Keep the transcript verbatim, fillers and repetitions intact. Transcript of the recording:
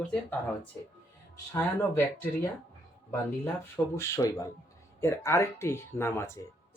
করছে তারা হচ্ছে সায়ানোব্যাকটেরিয়া বা নীলাভ সবুজ শৈবাল। এর আরেকটি নাম আছে।